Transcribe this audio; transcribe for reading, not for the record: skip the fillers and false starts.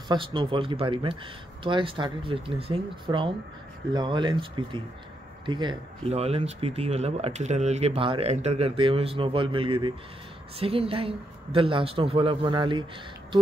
First snowfall की बारी में तो I started witnessing from Lahaul and Spiti. ठीक है, लाहौल एंड स्पीति मतलब अटल टनल के बाहर एंटर करते हुए स्नोफॉल मिल गई थी। Second time the last snowfall of Manali, तो।